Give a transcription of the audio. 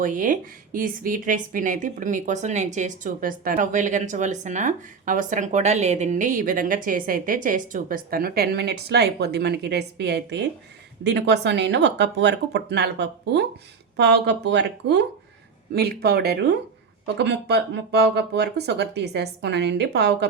పోయే ఈ స్వీట్ రెసిపీని అయితే ఇప్పుడు మీకోసం నేను చేసి చూపిస్తాను. స్టవ్ వెలిగించవలసిన అవసరం కూడా లేదండి. ఈ విధంగా చేసి చూపిస్తాను. 10 మినిట్స్లో అయిపోద్ది మనకి రెసిపీ అయితే. దీనికోసం నేను ఒక కప్పు వరకు పుట్నాల పప్పు, పావు కప్పు వరకు మిల్క్ పౌడరు, ఒక ముప్పావు కప్పు వరకు షుగర్ తీసేసుకున్నానండి. పావు కప్పు.